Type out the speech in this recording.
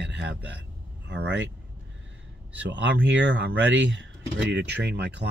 Have that. All right. So I'm here. I'm ready to train my client.